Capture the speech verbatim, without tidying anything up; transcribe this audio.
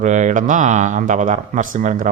இடம் தான் அந்த அவதாரம், நரசிம்மருங்கிற.